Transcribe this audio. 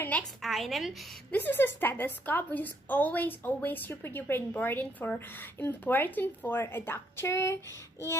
Next item, this is a stethoscope, which is always, always super duper important for a doctor.